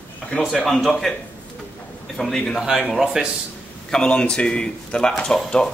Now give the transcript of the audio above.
I can also undock it if I'm leaving the home or office. Come along to the laptop dock.